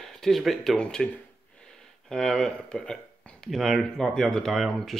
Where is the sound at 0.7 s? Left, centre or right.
Centre.